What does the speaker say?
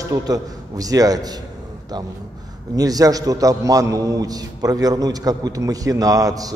Что-то взять, там, нельзя что-то обмануть, провернуть какую-то махинацию.